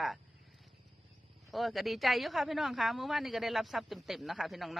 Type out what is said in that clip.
โอ้ยก็ดีใจอยู่ค่ะพี่น้องค่ะเมื่อวานนี้ก็ได้รับทรัพย์เต็มๆนะคะพี่น้องเนาะ